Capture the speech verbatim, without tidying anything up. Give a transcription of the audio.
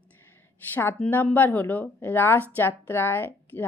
সাত নাম্বার হলো রাসযাত্রায়।